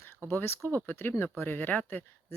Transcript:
Обов'язково потрібно перевіряти.